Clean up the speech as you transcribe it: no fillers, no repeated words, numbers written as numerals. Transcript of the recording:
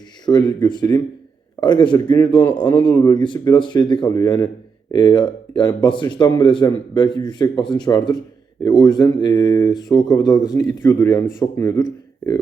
Şöyle göstereyim. Arkadaşlar, Güneydoğu Anadolu bölgesi biraz şeyde kalıyor. Yani basınçtan mı desem, belki yüksek basınç vardır. O yüzden soğuk hava dalgasını itiyordur, yani sokmuyordur.